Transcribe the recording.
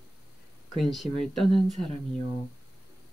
근심을 떠난 사람이요.